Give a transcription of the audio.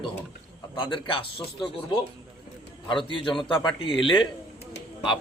হন। আর তাদেরকে আশ্বস্ত করব, ভারতীয় জনতা পার্টি এলে।